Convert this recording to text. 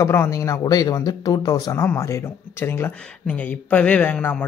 அப்புறம் வந்தீங்கன்னா கூட இது வந்து 2000ஆக மாறிடும். சரிங்களா? நீங்கள் இப்போவே வாங்கினா.